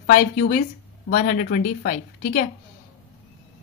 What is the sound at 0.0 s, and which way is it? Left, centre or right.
A woman's voice, left.